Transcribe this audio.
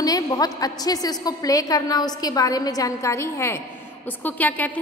बहुत अच्छे से उसको प्ले करना, उसके बारे में जानकारी है, उसको क्या कहते हैं?